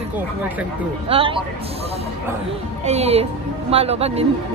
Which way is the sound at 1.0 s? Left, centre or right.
Centre.